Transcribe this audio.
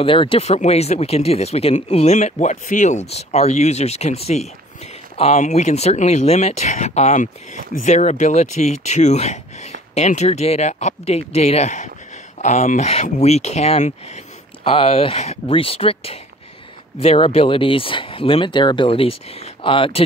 There are different ways that we can do this. We can limit what fields our users can see. We can certainly limit their ability to enter data, update data. We can restrict their abilities, limit their abilities to